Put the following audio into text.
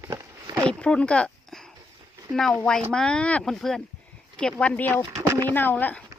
ไอ้พรุนก็ เน่าไวมากเพื่อนๆเก็บวันเดียวพรุ่งนี้เน่าแล้ว